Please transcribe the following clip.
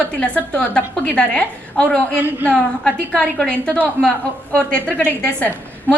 ಗೊತ್ತಿಲ್ಲ ಸರ್, ದಪ್ಪಗಿದ್ದಾರೆ ಅವರು. ಅಧಿಕಾರಿಗಳು ಎಂಥದೋ ಅವ್ರದ್ದು ಎದುರುಗಡೆ ಇದೆ ಸರ್.